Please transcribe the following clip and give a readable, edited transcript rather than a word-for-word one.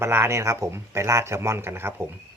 ปลาร้าเนี่ยนะครับผมไปราดแซลมอนกันนะครับผม